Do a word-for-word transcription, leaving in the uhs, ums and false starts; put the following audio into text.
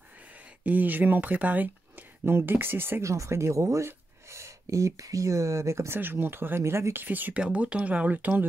Et je vais m'en préparer. Donc dès que c'est sec, j'en ferai des roses. Et puis euh, ben, comme ça, je vous montrerai. Mais là, vu qu'il fait super beau, tant je vais avoir le temps de...